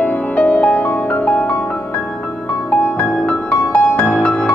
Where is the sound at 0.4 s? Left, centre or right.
Left.